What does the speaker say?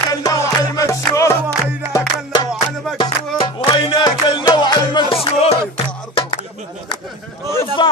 أكلنا وعلى المكشوف. وهينا أكلنا وعلى المكشوف. وين أكلنا وعلى المكشوف.